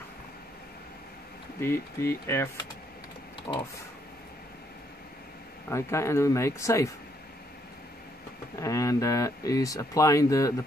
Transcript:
DPF off. Okay, and we make save, and is applying the